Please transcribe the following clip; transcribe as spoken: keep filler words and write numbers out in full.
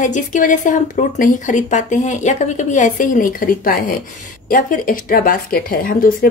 है, जिसकी वजह से हम फ्रूट नहीं खरीद पाते हैं या कभी कभी ऐसे ही नहीं खरीद पाए हैं, या फिर एक्स्ट्रा बास्केट है, हम दूसरे।